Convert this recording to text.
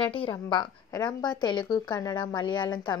నటి రంభ. రంభ తెలుగు, కన్నడ, మలయాళం, తమిళ.